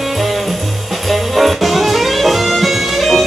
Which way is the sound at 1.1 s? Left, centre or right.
Centre.